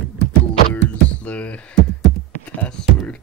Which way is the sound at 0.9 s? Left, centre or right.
Left.